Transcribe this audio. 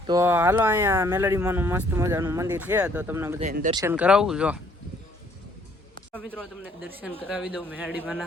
તો હાલો, અહીંયા મેલડીમાંનું મસ્ત મજાનું મંદિર છે, તો તમને બધાને દર્શન કરાવું. જો મિત્રો, તમને દર્શન કરાવી દઉં મેલડીમાંના.